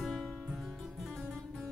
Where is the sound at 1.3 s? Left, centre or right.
Centre.